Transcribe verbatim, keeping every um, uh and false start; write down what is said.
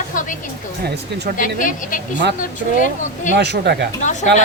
হবে কিন্তু। হ্যাঁ, স্ক্রিনশট দিয়ে নেবেন। দেখেন, এটা কি সুন্দর মাত্র ঝুলের মধ্যে। নয়শো টাকা। নয়শো। কালার।